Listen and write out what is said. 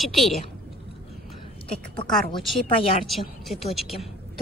4. Так покороче и поярче цветочки.